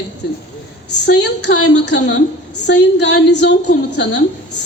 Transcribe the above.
Ettin. Sayın Kaymakamım, Sayın Garnizon Komutanım,